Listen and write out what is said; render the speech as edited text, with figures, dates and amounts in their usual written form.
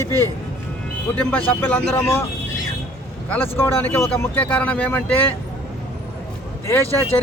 కుటుంబ సభ్యులందరము కలుసుకోవడానికి ఒక ముఖ్య కారణం ఏమంటే, దేశ